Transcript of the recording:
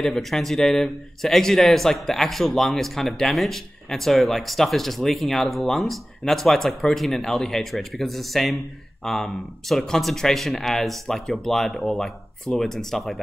Or transudative. So exudative is like the actual lung is kind of damaged, and so like stuff is just leaking out of the lungs, and that's why it's like protein and LDH rich, because it's the same sort of concentration as like your blood or like fluids and stuff like that.